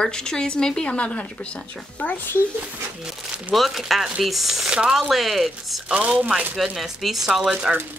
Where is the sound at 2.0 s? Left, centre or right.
Left.